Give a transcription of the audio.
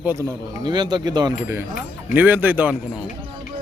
పోతున్నారు. నువ్వేం తగ్గిద్దాం అనుకుంటే, నువ్వెంత ఇద్దాం అనుకున్నావు?